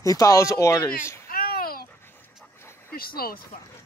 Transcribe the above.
He follows orders. Oh, you're slow as fuck.